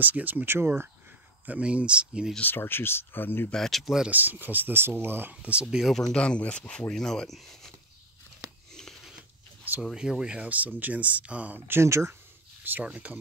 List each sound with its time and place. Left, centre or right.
0.0 s speech: right
1.4 s speech: right
2.4 s speech: left
3.5 s speech: centre
3.8 s speech: centre
4.1 s speech: right
5.3 s speech: centre
6.1 s speech: centre
9.9 s speech: centre
11.6 s speech: right
11.9 s speech: right
12.8 s speech: right